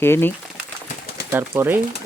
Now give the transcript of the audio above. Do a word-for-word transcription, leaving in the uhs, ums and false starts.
খেয়ে নিক, তারপরে।